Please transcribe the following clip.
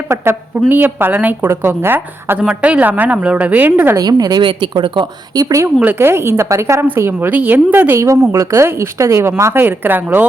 புண்ணிய பலனை கொடுக்குங்க. அது மட்டும் இல்லாமல் நம்மளோட வேண்டுதலையும் நிறைவேற்றி கொடுக்கும். இப்படி உங்களுக்கு இந்த பரிகாரம் செய்யும்பொழுது எந்த தெய்வம் உங்களுக்கு இஷ்ட தெய்வமாக இருக்கிறாங்களோ